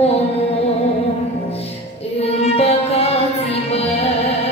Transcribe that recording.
Împăcați-vă.